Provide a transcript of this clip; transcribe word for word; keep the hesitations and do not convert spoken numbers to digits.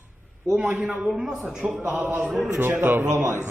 O makine olmazsa çok daha fazla olur. İçeride Çok daha- duramayız.